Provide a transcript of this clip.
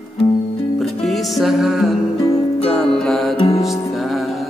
Perpisahan bukanlah dusta.